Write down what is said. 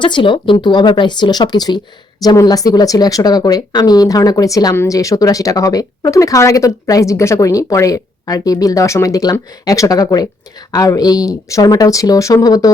ছিল, কিন্তু over price ছিল সবকিছুই। যেমন লাস্সিগুলো ছিল 100 টাকা করে, আমি ধারণা করেছিলাম যে 70-80 টাকা হবে। প্রথমে খাওয়ার আগে তো প্রাইস জিজ্ঞাসা করিনি, পরে আর কি বিল দেওয়ার সময় দেখলাম 100 টাকা করে। আর এই শর্মাটাও ছিল সম্ভবত